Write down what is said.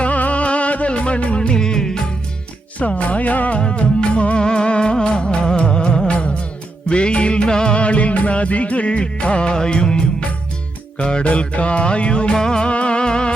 காதல் மண்ணில் சாயாதம்மா. வெயில் நாளில் நதிகள் காயும், கடல் காயுமா?